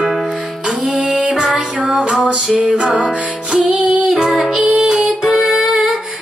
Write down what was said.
今表紙を開いて。